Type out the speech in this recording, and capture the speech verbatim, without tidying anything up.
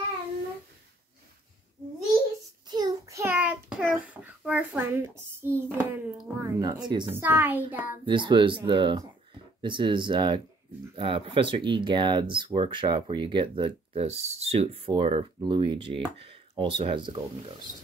And these two characters were from season one. Not season two. Inside of This was the. This is uh, uh, Professor E. Gadd's workshop where you get the, the suit for Luigi. Also has the Golden Ghost.